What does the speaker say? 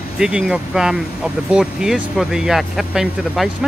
Digging of the board piers for the cap beam to the basement.